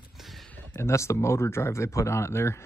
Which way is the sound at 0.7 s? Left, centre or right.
Left.